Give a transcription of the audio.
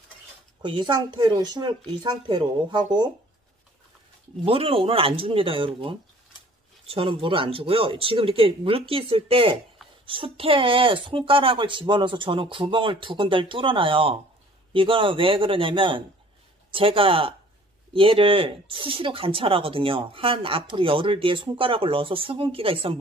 이 상태로 하고, 물은 오늘 안 줍니다, 여러분. 저는 물을 안 주고요. 지금 이렇게 물기 있을 때 수태에 손가락을 집어넣어서 저는 구멍을 두 군데를 뚫어놔요. 이거는 왜 그러냐면 제가 얘를 수시로 관찰하거든요. 한 앞으로 열흘 뒤에 손가락을 넣어서 수분기가 있으면.